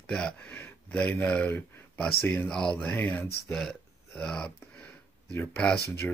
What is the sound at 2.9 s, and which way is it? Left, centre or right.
Speech, left.